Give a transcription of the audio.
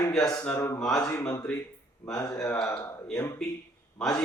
చేస్తున్నారు మాజీ మంత్రి, మాజీ ఎంపీ, మాజీ.